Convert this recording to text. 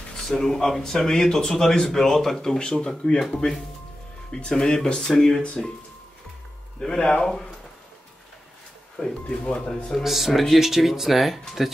Cenu a víceméně to, co tady zbylo, tak to už jsou takový jakoby víceméně bezcenné věci. Jdeme dál. Fuj, ty vole, tady se Smrdí ještě víc, ne? Teď.